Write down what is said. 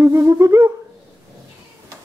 Boo, boo, boo, boo, boo.